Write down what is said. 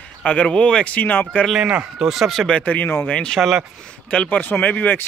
अगर वो वैक्सीन आप कर लेना तो सबसे बेहतरीन होगा इंशाल्लाह। कल परसों मैं भी वैक्सीन।